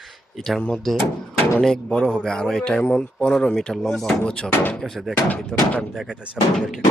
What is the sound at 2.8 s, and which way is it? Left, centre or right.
Speech, left.